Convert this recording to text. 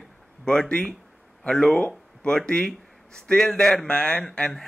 Bertie, hello, Bertie, still there, man, and